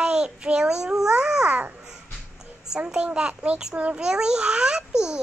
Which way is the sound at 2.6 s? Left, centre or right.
Centre.